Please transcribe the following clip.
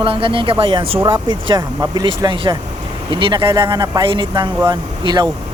Lang ganyan kabayan, so rapid siya, mabilis lang siya. Hindi na kailangan na painit ng ilaw.